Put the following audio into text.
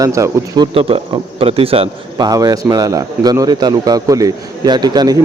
उत्स्फूर्त प्रतिसाद पाहावयास मिळाला. गणोरे, तालुका अकोले या ठिकाणीही.